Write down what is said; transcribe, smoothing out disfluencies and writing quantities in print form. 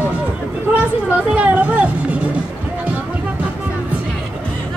부끄러워하시지 마세요, 여러분.